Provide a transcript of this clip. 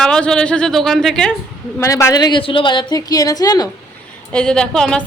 বাবাও চলে এসেছে দোকান থেকে, মানে বাজারে গেছিলো, বাজার থেকে কী এনেছে জানো? এই যে দেখো আমার।